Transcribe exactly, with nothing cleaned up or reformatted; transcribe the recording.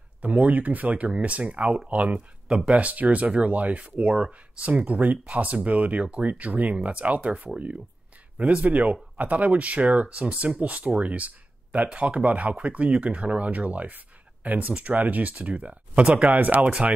The more you can feel like you're missing out on the best years of your life or some great possibility or great dream that's out there for you. But in this video, I thought I would share some simple stories that talk about how quickly you can turn around your life and some strategies to do that. What's up guys, Alex Heyne.